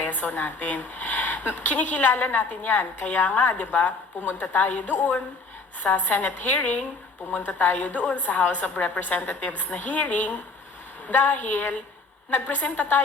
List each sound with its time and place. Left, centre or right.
0.0 s speech: left